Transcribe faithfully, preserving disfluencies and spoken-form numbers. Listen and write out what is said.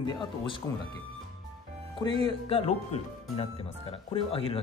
で、あと押し込むだけ。これがロックになってますから、これを上げるだけ。